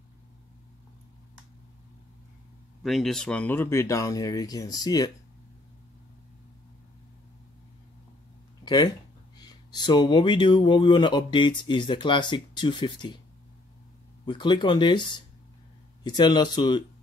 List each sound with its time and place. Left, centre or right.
2.8 s speech: centre
8.6 s speech: centre
14.2 s speech: centre